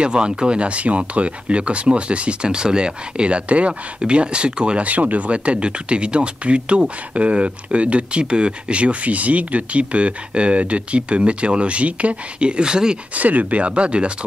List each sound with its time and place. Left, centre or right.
0.0 s speech: right
4.8 s speech: right
13.1 s speech: right